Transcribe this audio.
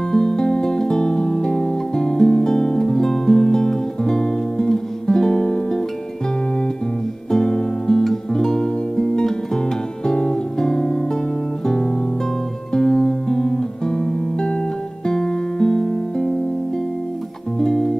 (no speech)